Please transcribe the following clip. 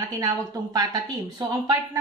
Tinawag tong pata team. So, ang part ng